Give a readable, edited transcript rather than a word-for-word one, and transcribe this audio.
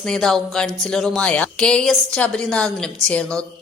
നേതാവും കൗൺസിലറുമായ KS ശബരിനാഥനും ചേർന്നു.